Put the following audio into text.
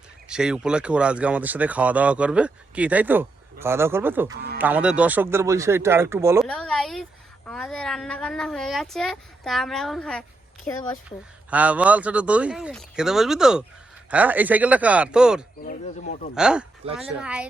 সেই উপলক্ষে ওরা আজকে আমাদের সাথে খাওয়া দাওয়া করবে, কি তাই তো? খাওয়া দাওয়া করবে তো? তা আমাদের দর্শকদের বিষয়ে একটু আরেকটু বলো। হ্যালো গাইস, আমাদের রান্না বান্না হয়ে গেছে, তা আমরা এখন খেতে বসবো। হ্যাঁ বল ছোট, তুই খেতে বসবি তো? হ্যাঁ, এই সাইকেলটা কার? তোর? হ্যাঁ। আমাদের ভাই।